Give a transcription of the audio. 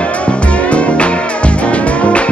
(no speech)